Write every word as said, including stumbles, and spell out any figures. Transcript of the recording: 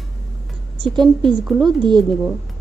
Chicken পিসগুলো দিয়ে দেব।